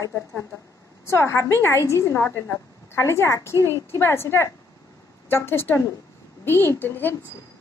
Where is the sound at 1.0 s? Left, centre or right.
Left.